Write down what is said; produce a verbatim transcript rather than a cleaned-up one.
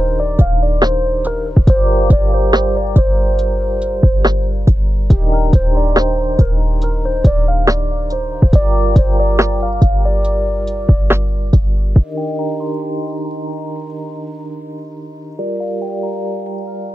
(no speech)